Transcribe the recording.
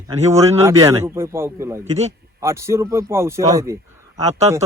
आणि हे ओरिजिनल बियाणं आहे. 800 रुपये पाव किलो आहे. किती? 800 रुपये पावशेर आहे ते. आता.